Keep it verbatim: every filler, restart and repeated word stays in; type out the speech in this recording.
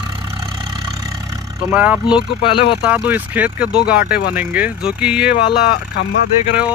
तो मैं आप लोग को पहले बता दूं, इस खेत के दो गांठे बनेंगे, जो कि ये वाला खंभा देख रहे हो।